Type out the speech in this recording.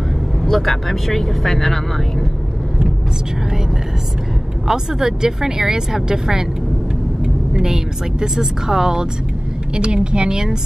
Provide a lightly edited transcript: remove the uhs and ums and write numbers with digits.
Look up, I'm sure you can find that online. Let's try this. Also, the different areas have different names. Like this is called Indian Canyon.